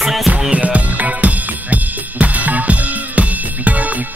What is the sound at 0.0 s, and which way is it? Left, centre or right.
Music, centre.